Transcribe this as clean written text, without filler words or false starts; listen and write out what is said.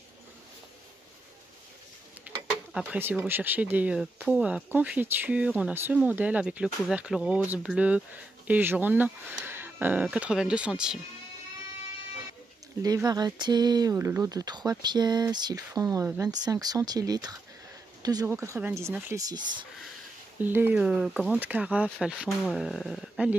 Après, si vous recherchez des pots à confiture, on a ce modèle avec le couvercle rose, bleu et jaune, 82 centimes. Les verres à thé, le lot de 3 pièces, ils font 25 centilitres, 2,99 € les 6. Les grandes carafes, elles font 1 litre.